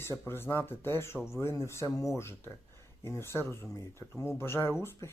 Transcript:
Признати те, що ви не все можете і не все розумієте. Тому бажаю успіхів.